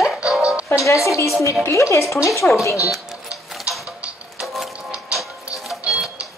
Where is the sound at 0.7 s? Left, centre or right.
Left.